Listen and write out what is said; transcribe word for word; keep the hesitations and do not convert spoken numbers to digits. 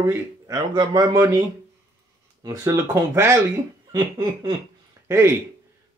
I don't got my money in Silicon Valley. Hey.